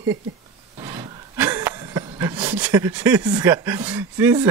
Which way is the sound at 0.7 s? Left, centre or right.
Centre.